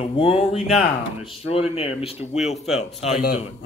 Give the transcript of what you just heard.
The world-renowned, extraordinaire Mr. Will Phelps. How are you doing?